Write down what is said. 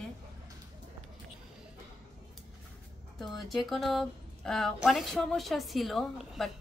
তো যে কোনো অনেক সমস্যা ছিল, বাট।